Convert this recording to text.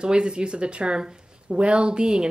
Always this use of the term well-being.